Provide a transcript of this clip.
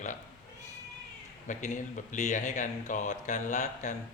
แล้ว เมื่อกี้นี้แบบเลียให้กันกอดกันรักกัน